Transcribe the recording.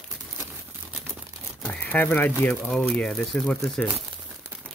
I have an idea. Oh yeah, this is what this is.